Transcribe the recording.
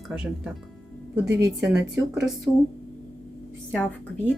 Скажімо так. Подивіться на цю красу, вся в квітах.